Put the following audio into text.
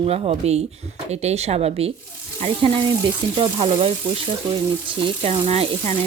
হবেই, এটাই স্বাভাবিক। আর এখানে আমি বেসিনটাও ভালোভাবে পরিষ্কার করে নিচ্ছি, কেননা এখানে